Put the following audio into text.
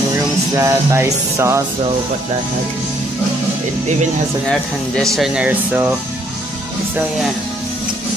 Rooms that I saw, so what the heck. It even has an air conditioner, so yeah.